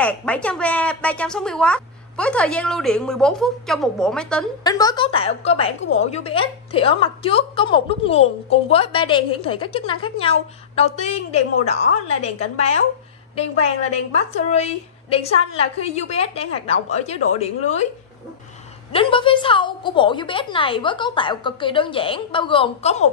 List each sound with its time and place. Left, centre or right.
0.0 s a woman's voice: centre; by 17.5 s left
18.9 s a woman's voice: centre